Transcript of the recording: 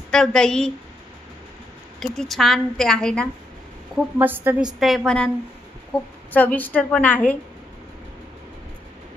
दही किती छान ते आहे ना, खूप मस्त दिसतंय पण खूप चविष्ट पण आहे.